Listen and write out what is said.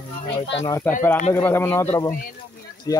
Ahorita nos está esperando que pasemos nosotros, pues. Sí.